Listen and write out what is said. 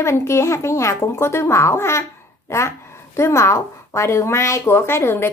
Bên kia ha cả nhà cũng có túi mổ ha. Đó, túi mổ và đường may của cái đường.